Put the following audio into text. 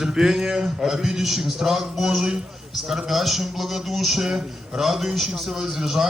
Терпение, обидящим страх Божий, скорбящим благодушие, радующимся воздержание.